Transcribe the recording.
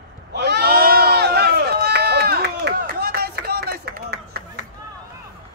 아, nice 경환! 경환 nice, 경환 nice. 와, 이거 진짜.